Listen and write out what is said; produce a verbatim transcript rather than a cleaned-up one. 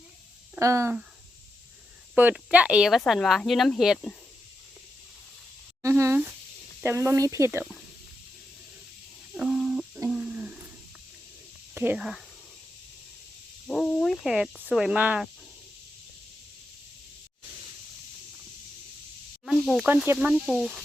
เออ เปิดจ้าเอวสันวะอยู่น้ำเห็ด อือฮึแต่มันบ่มีพิษหรอก อ๋ออืม โอเคค่ะ โอ้ยเห็ดสวยมาก มันปูก้อนเก็บมันปู